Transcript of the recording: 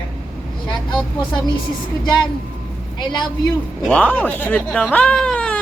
Shout out po sa misis ko dyan. I love you. Wow, sweet naman!